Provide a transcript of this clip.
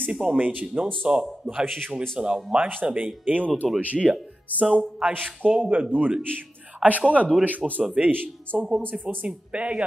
Principalmente, não só no raio-x convencional, mas também em odontologia, são as colgaduras. As colgaduras, por sua vez, são como se fossem